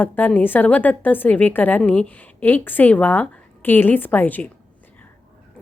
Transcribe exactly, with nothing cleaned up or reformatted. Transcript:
भक्तांनी, सर्व दत्त सेवेकरांनी एक सेवा केलीच पाहिजे.